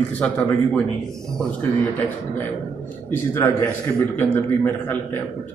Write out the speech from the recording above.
के साथ अलग ही कोई नहीं है और उसके लिए टैक्स लगाए हुए। इसी तरह गैस के बिल के अंदर भी मेरे ख्याल है कुछ।